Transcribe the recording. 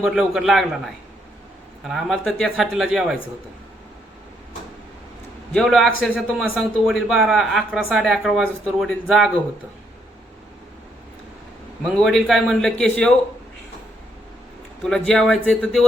लवकर लागला नाही आणि आम्हाला तर त्याच हॉटेलला जेवायचं होतं. जेवलो, अक्षरशः तुम्हाला सांगतो, वडील 12, 11, 11:30 वाजता वडील जाग होतं. मग वडील काय म्हणलं, "केशव, तुला जेवायचंय तर.